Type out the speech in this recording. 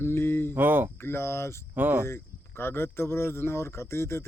पन्नी, हो. गिलास, हो. ते कागद तर बरं जनावर खाते ते.